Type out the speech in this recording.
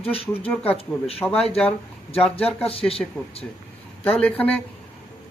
সূর্যর কাজ করবে, সবাই যার যার যার কাজ শেষে করছে। তাহলে এখানে